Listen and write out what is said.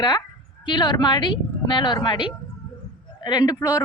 கீழே ஒரு மாடி, மேலே ஒரு மாடி, 2 ஃப்ளோர்.